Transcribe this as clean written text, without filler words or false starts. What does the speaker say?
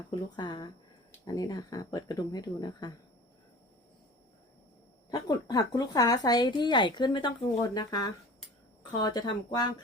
คุณลูกค้า อันนี้นะคะ เปิดกระดุมให้ดูนะคะ ถ้าหากคุณลูกค้าไซส์ที่ใหญ่ขึ้นไม่ต้องกังวลนะคะ คอจะทำกว้าง